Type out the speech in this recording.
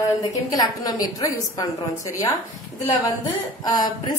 இந்த chemical ஆக்டினோமீட்டரை use பண்றோம். சரியா? இதுல வந்து.